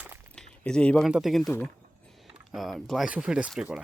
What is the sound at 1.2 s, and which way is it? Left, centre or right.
Speech, centre.